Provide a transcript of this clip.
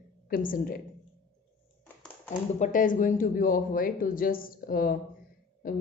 crimson red. And dupatta is going to be off white to just.